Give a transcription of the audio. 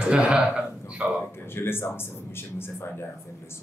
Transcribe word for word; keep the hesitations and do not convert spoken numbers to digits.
Inch'Allah. Donc, je laisse à monsieur Moustapha Ndiaye à faire les.